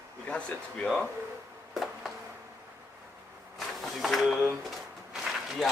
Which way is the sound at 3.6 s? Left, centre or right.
Centre.